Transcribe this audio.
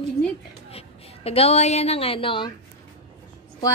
Init. Gagawa yan ng ano.